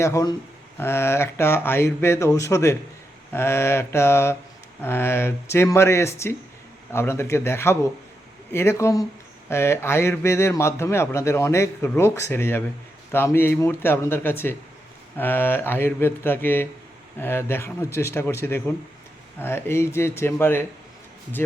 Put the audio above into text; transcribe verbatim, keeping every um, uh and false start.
এখন একটা আয়ুর্বেদ ঔষধের একটা চেম্বারে এসছি, আপনাদেরকে দেখাবো। এরকম আয়ুর্বেদের মাধ্যমে আপনাদের অনেক রোগ সেরে যাবে। তো আমি এই মুহূর্তে আপনাদের কাছে আয়ুর্বেদটাকে দেখানোর চেষ্টা করছি। দেখুন, এই যে চেম্বারে যে।